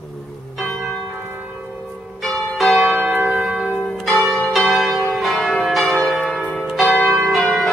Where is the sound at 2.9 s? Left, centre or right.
Right.